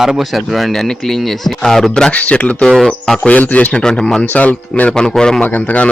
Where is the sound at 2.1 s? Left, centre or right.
Left.